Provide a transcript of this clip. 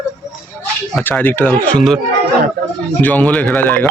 আর চারিদিকটা দেখো কি সুন্দর জঙ্গলে ঘেরা জায়গা।